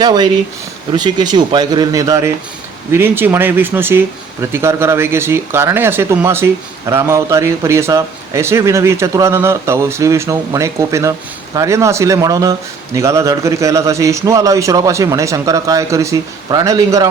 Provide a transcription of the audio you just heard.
वैरी ऋषिकेशी उपाय करील निर्धारे. विरिंची म्हणे विष्णूशी प्रतिकार करा वेगेसी, कारणे असे तुम्हासी राम अवतारी परियसा. ऐसे विनवी चतुरानन तव श्री विष्णू म्हणे कोपेन, कार्य न असिले म्हणून निघाला झडकरी कैलासाशी. विष्णू आला ईश्वरापाशी म्हणे शंकरा काय करीसी, प्राणलिंग.